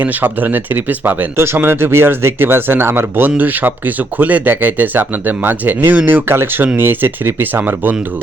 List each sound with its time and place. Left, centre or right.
0.0 s speech: right